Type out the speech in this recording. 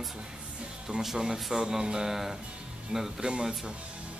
Тому що вони все одно не дотримуються.